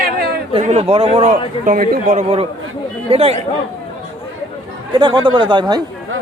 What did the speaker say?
এগুলো বড় বড় টমেটো, বড় বড়। এটা এটা কত করে যায় ভাই?